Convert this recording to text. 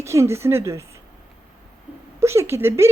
İkincisini düz. Bu şekilde bir.